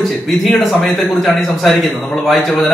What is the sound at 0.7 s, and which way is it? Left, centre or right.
A man's voice, centre.